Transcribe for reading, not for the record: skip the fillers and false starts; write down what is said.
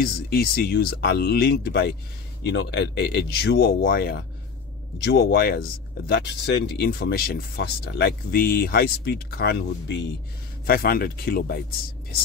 These ECUs are linked by, you know, a dual wires that send information faster. Like the high-speed CAN would be 500 kilobytes per